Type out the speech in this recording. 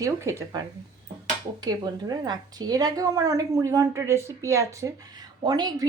দিয়েও খেতে পারবে। ওকে বন্ধুরা, রাখছি। এর আগেও আমার অনেক মুড়িঘণ্ট রেসিপি আছে, অনেক।